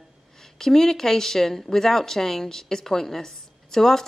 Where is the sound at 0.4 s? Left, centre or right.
Centre.